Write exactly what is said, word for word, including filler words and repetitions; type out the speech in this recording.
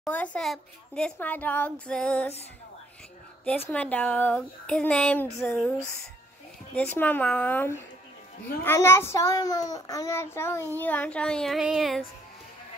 What's up? This my dog Zeus. This my dog. His name Zeus. This my mom. No. I'm not showing mom. I'm not showing you. I'm showing your hands.